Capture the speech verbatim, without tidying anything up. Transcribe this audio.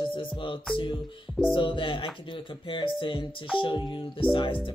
As well too, so that I can do a comparison to show you the size difference.